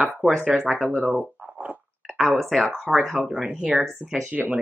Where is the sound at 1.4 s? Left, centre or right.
Right.